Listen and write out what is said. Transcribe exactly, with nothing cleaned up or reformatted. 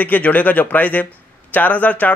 देखिए जोड़े का जो प्राइस है चार हज़ार चार।